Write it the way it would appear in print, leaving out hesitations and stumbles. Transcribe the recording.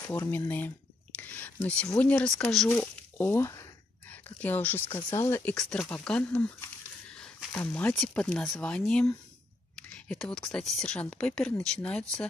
Форменные. Но сегодня расскажу о, как я уже сказала, экстравагантном томате под названием. Это вот, кстати, сержант Пеппер, начинаются.